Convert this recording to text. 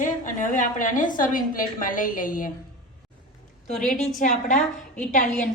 અને હવે આપણે આને સર્વિંગ પ્લેટમાં લઈ લઈએ. તો રેડી છે આપણા ઇટાલિયન.